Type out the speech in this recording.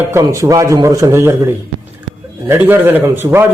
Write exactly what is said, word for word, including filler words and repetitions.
வணக்கம் சிவாஜி முரசு நேயர்களே. நடிகர் திலகம் சிவாஜி.